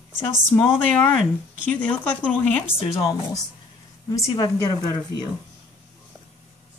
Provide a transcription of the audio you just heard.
See how small they are and cute? They look like little hamsters almost. Let me see if I can get a better view.